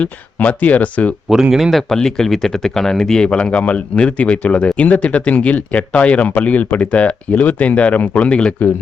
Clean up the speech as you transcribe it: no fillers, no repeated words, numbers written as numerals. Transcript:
மத்திய அரசு ஒருங்கிணைந்த பள்ளி கல்வி திட்டத்துக்கான நிதியை வழங்காமல் நிறுத்தி வைத்துள்ளது. இந்த திட்டத்தின் கீழ் 8000 பள்ளியில் படித்த 75,000 குழந்தைகளுக்கு